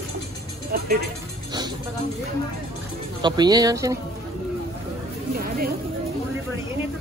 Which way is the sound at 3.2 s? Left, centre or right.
Centre.